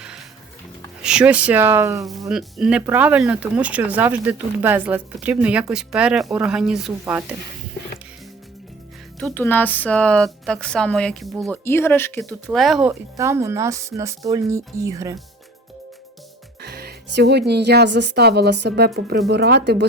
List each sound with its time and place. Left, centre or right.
1.0 s speech: centre
9.2 s speech: centre
12.9 s speech: centre
16.6 s speech: right